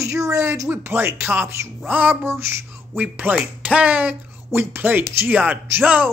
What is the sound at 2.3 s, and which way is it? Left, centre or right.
Speech, right.